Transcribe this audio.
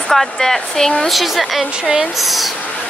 Got that thing, which is the entrance.